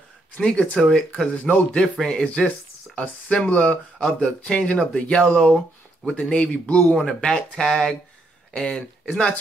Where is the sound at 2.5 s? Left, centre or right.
Left.